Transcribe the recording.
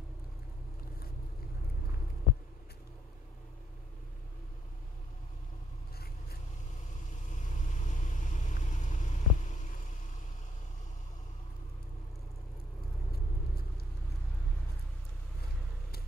(no speech)